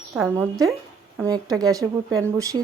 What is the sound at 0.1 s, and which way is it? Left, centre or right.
Speech, centre.